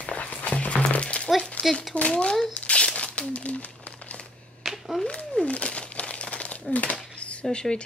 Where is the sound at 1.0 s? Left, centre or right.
Left.